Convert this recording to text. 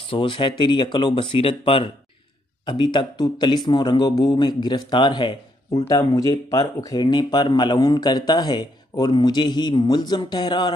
अफसोस है तेरी अकल व बसीरत पर, अभी तक तू तलिस्म और रंगोबू में गिरफ्तार है, उल्टा मुझे पर उखेड़ने पर मलऊन करता है और मुझे ही मुल्ज़म ठहरा।